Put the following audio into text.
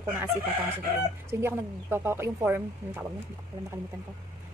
Ko na as if matangos yung ilong. So, hindi ako nagpapa, yung form, yung tawag niya, hindi ko alam, nakalimutan ko.